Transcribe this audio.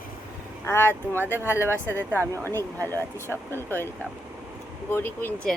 আর তোমাদের ভালোবাসাতে তো আমি অনেক ভালো আছি। সকলকে welcome Gauri queen.